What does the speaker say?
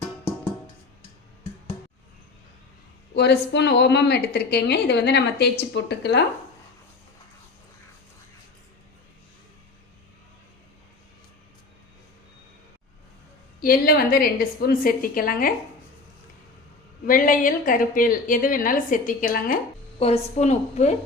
ஒரு ஸ்பூன் ஓமம் எடுத்திருக்கேங்க. இதை வந்து நம்ம தேய்ச்சி போட்டுக்கலாம். எள்ளு வந்து 2 ஸ்பூன் சேர்த்திக்கலாங்க. வெள்ளையில் கருப்பில் எது வேணாலும் சேர்த்திக்கலாங்க. ஒரு ஸ்பூன் உப்பு.